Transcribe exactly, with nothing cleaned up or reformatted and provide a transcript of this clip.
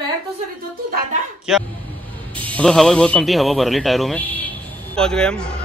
पैर तो सही तो तू दादा। क्या? तो हवा भी बहुत कम थी, हवा भर ली टायरों में। पहुंच गए हम।